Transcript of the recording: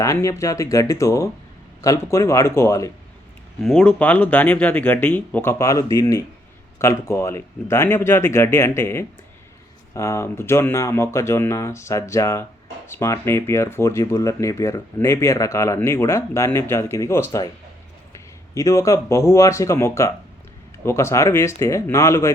ధాన్యపు జాతి గడ్డితో కలుపుకొని వాడుకోవాలి. 3 పాళ్ళు ధాన్యపు జాతి గడ్డి, 1 పాలు దీన్ని కలుపుకోవాలి. ధాన్యపు జాతి గడ్డి అంటే జొన్న, మొక్కజొన్న, సజ్జ, smart Napier, 4G bullet Napier, Napier రకాలన్నీ కూడా ధాన్యపు జాతి కిందకి వస్తాయి. ఇది ఒక బహువార్షిక మొక్క. ఒకసారి వేస్తే 4-5.